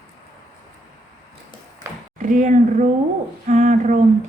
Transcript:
เรียนรู้อารมณ์